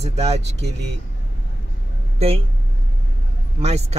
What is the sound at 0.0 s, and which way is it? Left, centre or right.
Speech, right.